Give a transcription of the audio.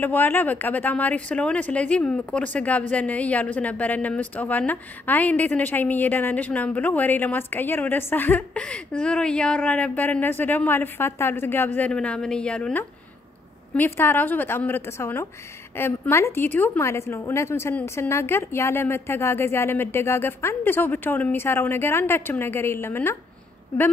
በኋላ በቃ በጣም አሪፍ ስለሆነ ስለዚህ ቁርስ ጋብዘን እያሉት ነበረ እነ ምስጦፋ። ና አይ እንዴት ነሽ ሀይሚዬ ደህና ነሽ ምናምን ብሎ ወሬ ለማስቀየር ወደሳ ዞሮ እያወራ ነበር። እነሱ ደግሞ አልፋታሉት ጋብዘን ምናምን እያሉና ሚፍታ ራሱ በጣም ምርጥ ሰው ነው። ማለት ዩቲዩብ ማለት ነው። እውነቱን ስናገር ያለ መተጋገዝ ያለ መደጋገፍ አንድ ሰው ብቻውን የሚሰራው ነገር አንዳችም ነገር የለም እና።